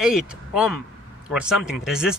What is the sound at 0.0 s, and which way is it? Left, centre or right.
Speech, centre.